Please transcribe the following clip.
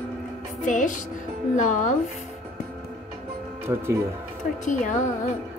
Fish love Tortilla. Tortilla.